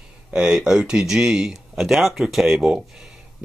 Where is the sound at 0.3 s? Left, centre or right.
Centre.